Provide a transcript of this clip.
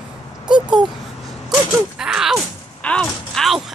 Cuckoo. Cuckoo. Ow. Ow. Ow.